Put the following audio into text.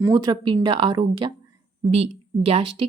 ಮೂತ್ರಪಿಂಡ ಆರೋಗ್ಯ, B gastric.